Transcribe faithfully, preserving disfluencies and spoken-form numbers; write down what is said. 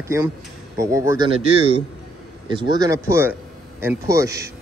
Vacuum. But what we're gonna do is we're gonna put and push.